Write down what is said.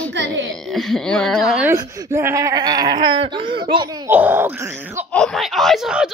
Look at it. Don't look at it. Oh, my eyes hurt.